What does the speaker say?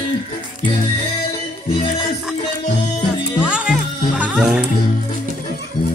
Ahí está.